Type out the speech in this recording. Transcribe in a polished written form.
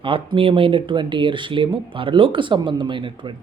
ఆత్మీయమైనటువంటి యెరూషలేము, పరలోక సంబంధమైనటువంటి.